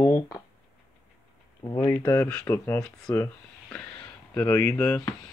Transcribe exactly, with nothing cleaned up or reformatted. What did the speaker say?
Luke, Vader, szturmowcy, droidy.